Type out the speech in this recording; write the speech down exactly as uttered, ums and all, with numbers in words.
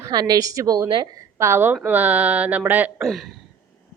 അന്വേഷിച്ച് പോകുന്നത്. പാവം നമ്മുടെ.